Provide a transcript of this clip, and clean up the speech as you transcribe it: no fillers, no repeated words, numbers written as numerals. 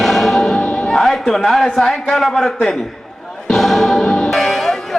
ಆಯ್ತು, ನಾಳೆ ಸಾಯಂಕಾಲ ಬರುತ್ತೇನೆ.